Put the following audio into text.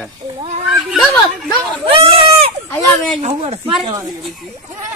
Double double.